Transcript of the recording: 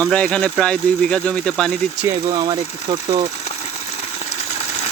আমরা এখানে প্রায় 2 বিঘা জমিতে পানি দিচ্ছি এবং আমার একটি ছোট্ট।